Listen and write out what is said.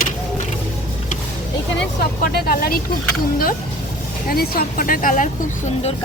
এখানে সব কটা কালারই খুব সুন্দর। এখানে সব কটা কালার খুব সুন্দর।